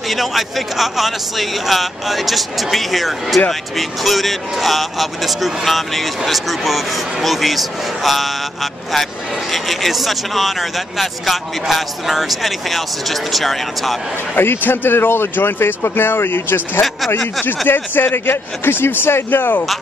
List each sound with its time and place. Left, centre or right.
0.1 s speech: centre
9.5 s speech: centre
14.3 s speech: left